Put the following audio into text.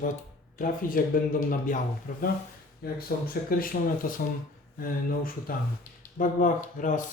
Trafić, jak będą na biało, prawda? Jak są przekreślone, to są no shootami. Bach, bach, raz.